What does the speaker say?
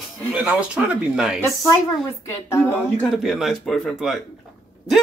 And I was trying to be nice. The flavor was good, though. You know, you got to be a nice boyfriend. Be like,